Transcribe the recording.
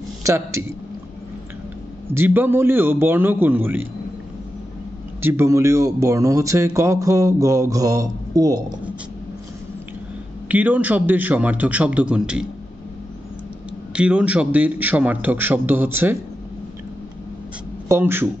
4টি। জিহ্বামূলীয় বর্ণ কোনগুলি? জিহ্বামূলীয় বর্ণ হচ্ছে ক, খ, গ, ঘ, ও। কিরণ শব্দের সমার্থক শব্দ কোনটি? কিরণ শব্দের সমার্থক শব্দ হচ্ছে অংশু।